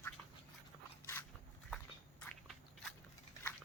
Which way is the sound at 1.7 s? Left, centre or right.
Centre.